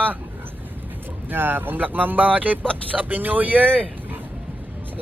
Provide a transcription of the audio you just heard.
Na kung Black Mamba, mga Choy Pox, Happy New Year.